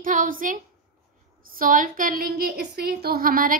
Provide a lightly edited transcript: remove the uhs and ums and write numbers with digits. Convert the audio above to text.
1000। Solve कर लेंगे इसे तो हमारा।